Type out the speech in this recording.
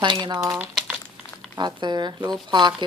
Hanging off right there, little pocket.